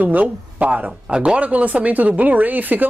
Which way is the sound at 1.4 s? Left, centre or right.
Right.